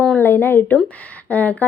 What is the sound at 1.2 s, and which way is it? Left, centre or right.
Speech, left.